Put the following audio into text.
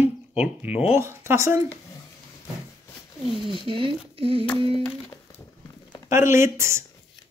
Og nå, Tassen? Bare litt.